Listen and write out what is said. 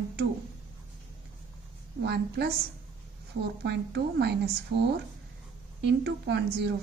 2, 1 plus 4.2 minus 4 into 0.0.